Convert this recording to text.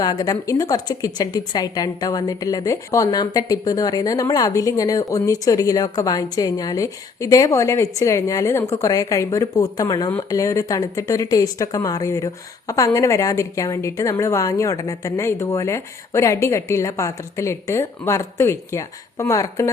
സ്വാഗതം. ഇന്ന് കുറച്ച് കിച്ചൺ ടിപ്സ് ആയിട്ടാണ് കേട്ടോ വന്നിട്ടുള്ളത്. അപ്പോൾ ഒന്നാമത്തെ ടിപ്പ് എന്ന് പറയുന്നത്, നമ്മൾ അവിലിങ്ങനെ ഒന്നിച്ച് 1 കിലോ ഒക്കെ വാങ്ങിച്ചു കഴിഞ്ഞാൽ ഇതേപോലെ വെച്ച് കഴിഞ്ഞാൽ നമുക്ക് കുറേ കഴിയുമ്പോൾ ഒരു പൂത്ത മണം അല്ലെങ്കിൽ ഒരു തണുത്തിട്ടൊരു ടേസ്റ്റൊക്കെ മാറി വരും. അപ്പോൾ അങ്ങനെ വരാതിരിക്കാൻ വേണ്ടിയിട്ട് നമ്മൾ വാങ്ങിയ ഉടനെ തന്നെ ഇതുപോലെ ഒരു അടി കട്ടിയുള്ള പാത്രത്തിലിട്ട് വറുത്ത് വെക്കുക. അപ്പം വറുക്കുന്ന